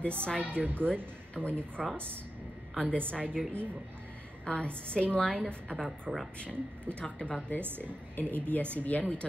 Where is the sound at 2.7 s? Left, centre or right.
Left.